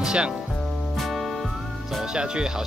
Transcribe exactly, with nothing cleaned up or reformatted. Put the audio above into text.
巷走下去好。